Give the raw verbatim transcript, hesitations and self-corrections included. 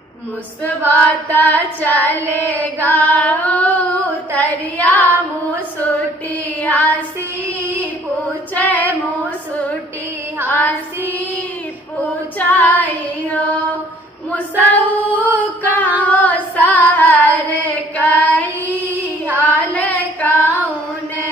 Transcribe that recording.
मुसवाता चलेगा तरिया मुसुटी हंसी पूछे मुसुटी हंसी पूछाई हो। मुसऊ कहो सार कई हाल कौन।